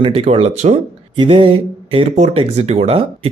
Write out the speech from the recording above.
కమ్యూనిటీకి వెళ్ళొచ్చు. ఇదే ఎయిర్పోర్ట్ ఎగ్జిట్ కూడా.